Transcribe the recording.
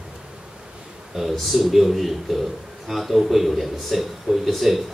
四五六日的，它都会有两个 set 或一个 set。